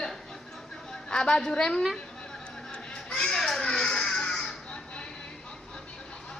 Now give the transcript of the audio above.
આ બાજુ રેમ ને.